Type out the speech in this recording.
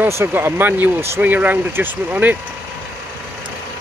Also got a manual swing around adjustment on it.